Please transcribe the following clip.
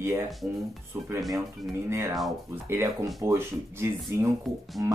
E é um suplemento mineral. Ele é composto de zinco,